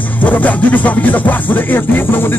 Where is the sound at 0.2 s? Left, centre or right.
Left.